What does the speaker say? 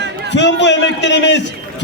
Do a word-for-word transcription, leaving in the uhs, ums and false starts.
Tüm bu emeklerimiz.